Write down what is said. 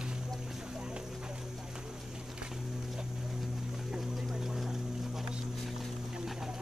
You're pretty much one. And we got.